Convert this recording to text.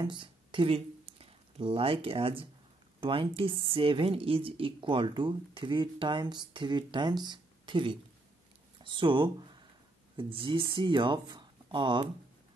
3, like as 27 is equal to 3 times 3 times 3. So GCF of